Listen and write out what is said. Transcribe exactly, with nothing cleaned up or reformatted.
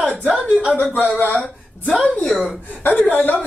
Damn you, Anna Guerra. Damn you. Anyway, I love.